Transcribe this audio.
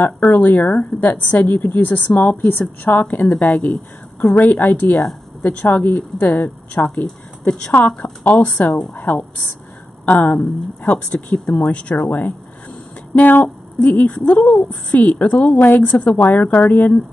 Earlier that said you could use a small piece of chalk in the baggie. Great idea. The chalk also helps to keep the moisture away. Now, the little feet or the little legs of the wire guardian,